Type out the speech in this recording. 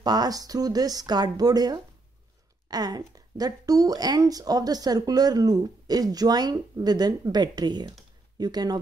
Pass through this cardboard here, and the two ends of the circular loop is joined with a battery here. You can